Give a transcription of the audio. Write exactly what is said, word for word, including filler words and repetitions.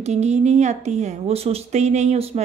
ही नहीं आती है, वो सोचते ही नहीं है उस।